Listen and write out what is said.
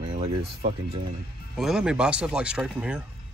Man, like it's fucking jamming. Will they let me buy stuff like straight from here?